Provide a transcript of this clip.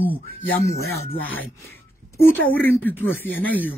Ya mohwehadi wa hae. Utlwa o reng Petros yena eo.